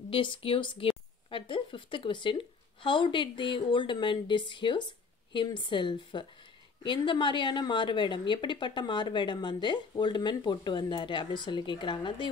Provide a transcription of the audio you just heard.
Disguise him. அடுத்து fifth question, how did the old man disguise himself? எந்த மாதிரியான மாறுவேடம், எப்படிப்பட்ட மாறுவேடம் வந்து ஓல்டு மேன் போட்டு வந்தார் அப்படின்னு சொல்லி கேட்குறாங்க. தி